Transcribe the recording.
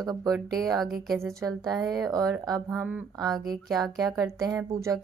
का बर्थडे आगे कैसे चलता है और अब हम आगे क्या क्या करते हैं पूजा।